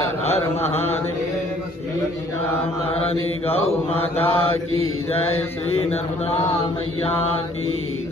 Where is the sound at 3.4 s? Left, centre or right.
Left.